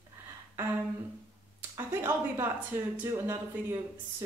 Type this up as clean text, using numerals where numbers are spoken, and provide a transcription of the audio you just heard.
I think I'll be back to do another video soon.